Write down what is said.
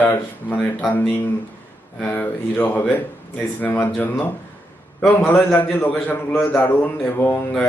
মানে turning hero হবে এই সিনেমার জন্য। এবং ভালোই লাগছে, লোকেশনগুলো দারুণ এবং।